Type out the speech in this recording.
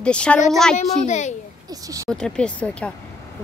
Deixaram o like. Mandei. Outra pessoa aqui, ó.